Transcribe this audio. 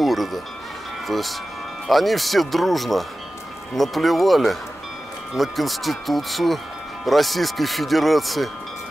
Флорида. То есть они все дружно наплевали на Конституцию Российской Федерации.